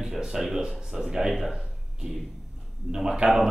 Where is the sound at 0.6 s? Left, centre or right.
Right.